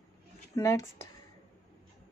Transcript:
Next.